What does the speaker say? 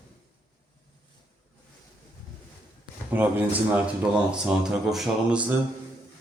Bura birinci mərtəbədə olan sanitar qovşağımızdır.